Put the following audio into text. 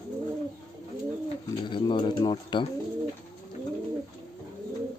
দেখেন নরের নটটা।